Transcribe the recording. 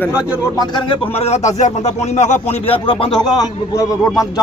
पूरा जो रोड बंद करेंगे, हमारे साथ 10,000 बंदा पौनी में होगा, पौनी बाजार पूरा बंद होगा, हम पूरा रोड बंद।